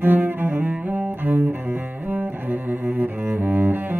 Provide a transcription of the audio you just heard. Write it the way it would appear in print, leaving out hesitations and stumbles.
(no speech)